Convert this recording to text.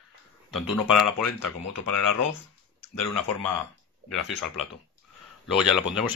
Tanto uno para la polenta como otro para el arroz, darle una forma graciosa al plato. Luego ya la pondremos.